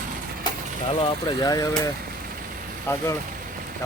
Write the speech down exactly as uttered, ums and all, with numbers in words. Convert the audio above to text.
ચાલો, આપણે જાય હવે આગળ.